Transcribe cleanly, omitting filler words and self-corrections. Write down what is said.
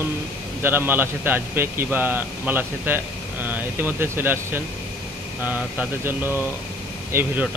যারা মালয়েশিয়াতে আসবে কিংবা মালয়েশিয়াতে ইতিমধ্যে চলে আসছেন, তাদের জন্য এই ভিডিওটা।